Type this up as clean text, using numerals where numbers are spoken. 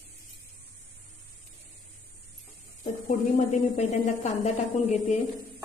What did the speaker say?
तर फोडणीमध्ये मी पहिल्यांदा कांदा टाकून घेते.